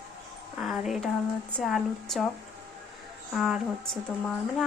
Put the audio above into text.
আর এটা হবে হচ্ছে আলুর চপ, আর হচ্ছে তোমার মানে।